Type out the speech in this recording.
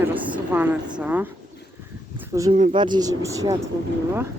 Rozsuwane, co? Tworzymy bardziej, żeby światło było.